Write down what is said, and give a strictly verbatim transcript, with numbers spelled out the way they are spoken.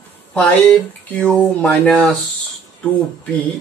Five Q minus two P.